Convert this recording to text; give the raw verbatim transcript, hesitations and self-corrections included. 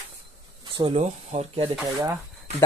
चलो और क्या दिखाएगा।